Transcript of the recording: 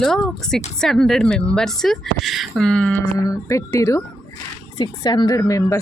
600 members పెట్టిరు. 600 members.